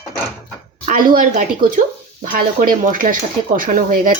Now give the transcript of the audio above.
আলু আর গাটি কচু ভালো করে মশলার সাথে কষানো হয়ে গেছে।